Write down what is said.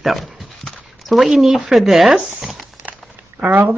Though. So what you need for this are all